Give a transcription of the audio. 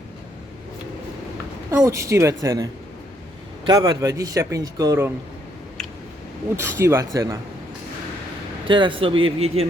No uczciwe ceny. Kawa 25 koron. Uczciwa cena. Teraz sobie wjedziemy.